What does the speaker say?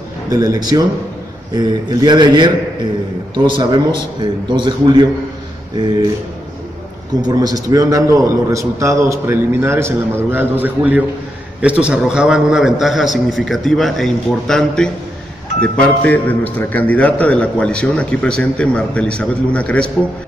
De la elección. El día de ayer, todos sabemos, el 2 de julio, conforme se estuvieron dando los resultados preliminares en la madrugada del 2 de julio, estos arrojaban una ventaja significativa e importante de parte de nuestra candidata de la coalición aquí presente, Marta Elizabeth Luna Crespo.